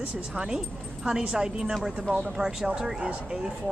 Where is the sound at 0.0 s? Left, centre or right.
Centre.